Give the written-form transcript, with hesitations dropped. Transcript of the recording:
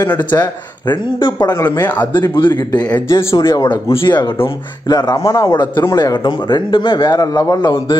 நடித்த ரெண்டு படங்களுமே அதிரி புதிரி கிட்டு. எஸ்.ஜே. சூர்யாவோட குஷி ஆகட்டும், இல்லை ரமணாவோட திருமலை ஆகட்டும், ரெண்டுமே வேற லெவலில் வந்து.